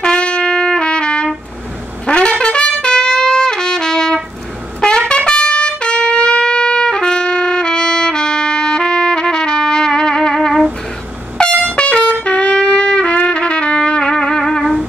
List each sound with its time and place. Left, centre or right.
0.0 s trumpet: left
11.4 s air horn: centre
11.7 s trumpet: left; by 14.8 s centre